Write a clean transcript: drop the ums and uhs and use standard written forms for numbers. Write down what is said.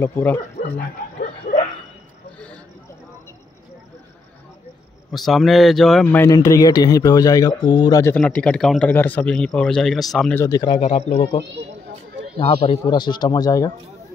पूरा। और सामने जो है main entry gate यहीं पे हो जाएगा पूरा, जितना टिकट काउंटर घर सब यहीं पर हो जाएगा। सामने जो दिख रहा है घर आप लोगों को, यहाँ पर ही पूरा सिस्टम हो जाएगा।